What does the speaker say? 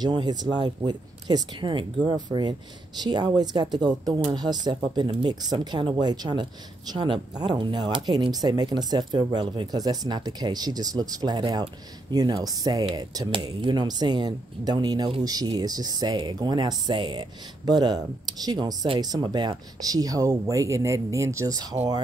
Enjoying his life with his current girlfriend, she always got to go throwing herself up in the mix some kind of way, trying to, I don't know. I can't even say making herself feel relevant because that's not the case. She just looks flat out, you know, sad to me. You know what I'm saying? Don't even know who she is. Just sad. Going out sad. But she gonna say something about she hold weight in that ninja's heart.